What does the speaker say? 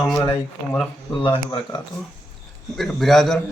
আলাইকুম রহমতুল্লাহ বরকাত। বিরাদর।